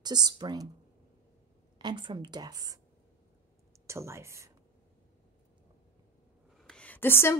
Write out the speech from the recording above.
to spring and from death to life. The symbol.